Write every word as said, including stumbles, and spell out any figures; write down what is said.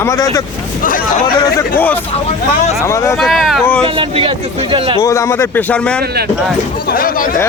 আমাদের হচ্ছে আমাদের হচ্ছে কোচ, আমাদের হচ্ছে কোচ, কোচ আমাদের প্রেশারম্যান।